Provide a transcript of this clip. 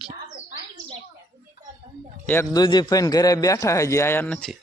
એક દૂધી ફઈને ઘરે બેઠા, હજી આયા નથી.